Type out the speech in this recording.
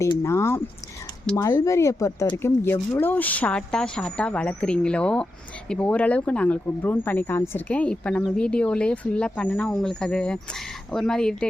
அப்படின்னா மல்பெரியை பொறுத்த வரைக்கும் எவ்வளோ ஷார்ட்டாக வளர்க்குறீங்களோ, இப்போ ஓரளவுக்கு நான் உங்களுக்கு ப்ரூன் பண்ணி காமிச்சிருக்கேன். இப்போ நம்ம வீடியோலேயே ஃபுல்லாக பண்ணுனா உங்களுக்கு அது ஒரு மாதிரி இரிட்டேட்.